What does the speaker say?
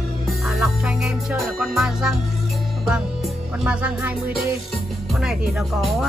Lọc cho anh em chơi là con ma răng. Vâng, con ma răng 20D. Con này thì nó có.